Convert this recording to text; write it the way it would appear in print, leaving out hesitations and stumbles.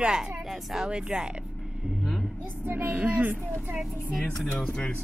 Drive. That's how we drive. Hmm? Yesterday you were still 36. Yesterday I was 36.